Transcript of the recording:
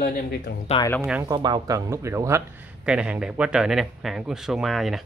Lên em cây cần tay lóng ngắn có bao cần nút đầy đủ hết. Cây này hàng đẹp quá trời nè em, hàng của Soma vậy nè.